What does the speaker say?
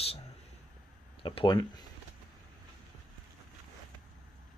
A point.